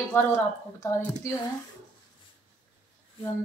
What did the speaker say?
एक बार और आपको बता देती हूँ।